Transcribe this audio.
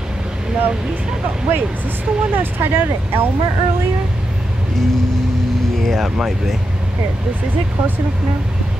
No, he's not going. Wait, is this the one that was tied out at Elmer earlier? Yeah, it might be. Here, is it close enough now?